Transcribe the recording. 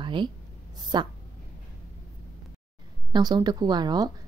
ပါတယ်စနောက်ဆုံးတစ်ခုကတော့။